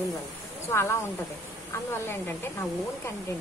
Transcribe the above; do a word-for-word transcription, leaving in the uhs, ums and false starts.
వల్ల. సో అలా ఉంటుంది. అందువల్ల ఏంటంటే నా ఓన్ కంటెంట్.